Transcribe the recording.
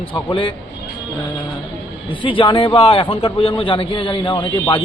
সকলে নিশ্চয়ই জানে বা এখনকার প্রজন্ম জানে কিনা জানি না, অনেকে বাজি।